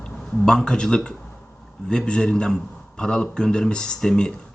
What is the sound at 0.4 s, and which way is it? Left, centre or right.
Speech, centre.